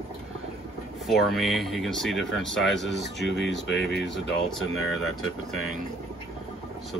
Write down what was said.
For me, you can see different sizes, juvies, babies, adults in there, that type of thing. So